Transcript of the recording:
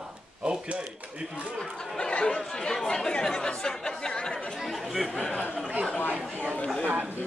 Okay, if you would.